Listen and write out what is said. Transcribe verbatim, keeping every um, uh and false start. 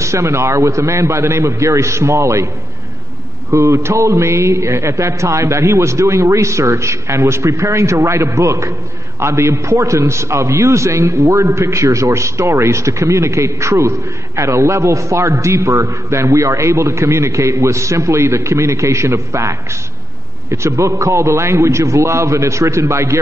Seminar with a man by the name of Gary Smalley, who told me at that time that he was doing research and was preparing to write a book on the importance of using word pictures or stories to communicate truth at a level far deeper than we are able to communicate with simply the communication of facts. It's a book called The Language of Love, and it's written by Gary.